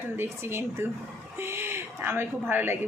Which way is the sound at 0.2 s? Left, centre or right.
Right.